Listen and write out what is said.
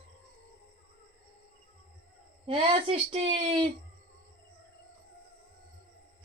হ্যাঁ সৃষ্টি।